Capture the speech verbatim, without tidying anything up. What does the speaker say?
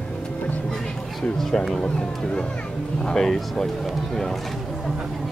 She was trying to look into the face, like, uh, you know.